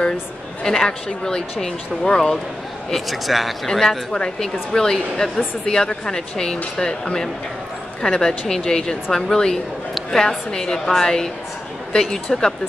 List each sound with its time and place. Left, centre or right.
0.7 s speech: centre
2.9 s speech: centre